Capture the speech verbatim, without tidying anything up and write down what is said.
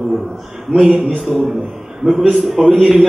Ми, місто Лубни, ми повинні рівняти.